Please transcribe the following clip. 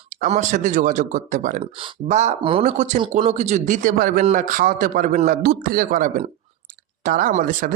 আমার সাথে যোগাযোগ করতে পারেন। বা মনে করছেন কোনো কিছু দিতে পারবেন না, খাওয়াতে পারবেন না, দূর থেকে করাবেন, তারা আমাদের সাথে।